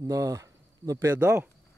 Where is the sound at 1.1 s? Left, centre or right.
Right.